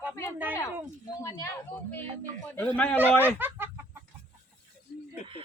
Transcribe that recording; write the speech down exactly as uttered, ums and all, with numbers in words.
ลุงอันเนี้ยลูกมีมีคน เออไม่อร่อย